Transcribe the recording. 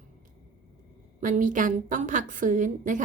มันมีการต้องพักฟื้นนะคะ